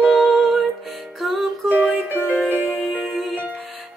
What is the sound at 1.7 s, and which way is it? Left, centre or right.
Music, right.